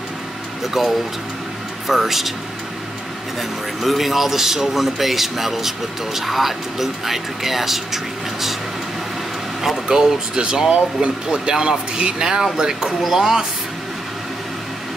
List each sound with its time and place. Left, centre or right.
0.8 s speech: centre
3.3 s speech: centre
9.6 s speech: centre